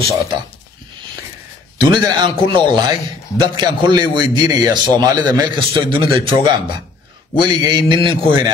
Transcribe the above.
Socotaa dunidan aan ku nool lahay. Dadkan kolley weydiinaya Soomaalida meel kastoo dunida joogaanba, weligay nin ku.